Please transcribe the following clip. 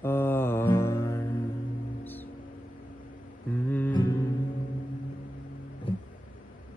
Arms.